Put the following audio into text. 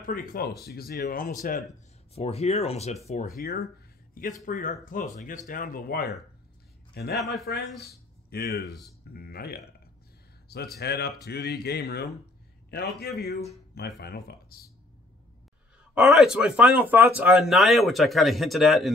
Pretty close. You can see I almost had 4 here, almost had 4 here. He gets pretty darn close, and it gets down to the wire. And that, my friends, is Neyah. So let's head up to the game room, and I'll give you my final thoughts. All right, so my final thoughts on Neyah, which I kind of hinted at in